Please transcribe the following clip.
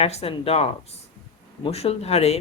Cats and dogs. মুষলধারে।